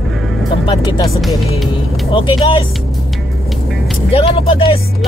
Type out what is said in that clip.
tempat kita sendiri. Oke guys, jangan lupa guys.